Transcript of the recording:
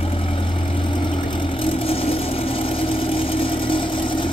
(no speech)